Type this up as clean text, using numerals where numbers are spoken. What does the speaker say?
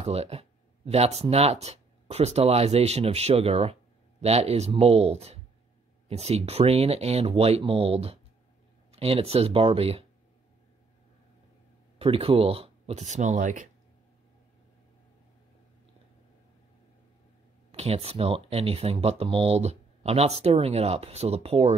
That's not crystallization of sugar. That is mold. You can see green and white mold. And it says Barbie. Pretty cool. What's it smell like? Can't smell anything but the mold. I'm not stirring it up, so the pores